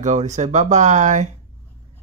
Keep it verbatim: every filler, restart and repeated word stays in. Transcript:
Go. They say bye-bye.